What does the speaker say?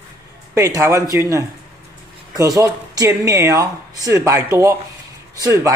被台湾军呢，可说歼灭哦，400多。